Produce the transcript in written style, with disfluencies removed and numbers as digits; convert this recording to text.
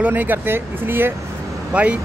नहीं करते, इसलिए भाई।